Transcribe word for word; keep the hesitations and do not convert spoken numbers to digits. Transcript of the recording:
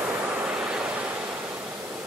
(no speech)